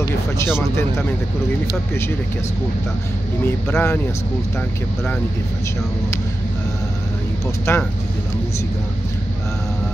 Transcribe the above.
Che facciamo attentamente, quello che mi fa piacere è che ascolta i miei brani, ascolta anche brani che facciamo importanti della musica.